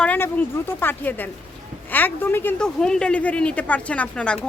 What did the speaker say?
করেন এবং দ্রুত পাঠিয়ে দেন। একদমই কিন্তু হোম ডেলিভারি নিতে পারছেন আপনারা।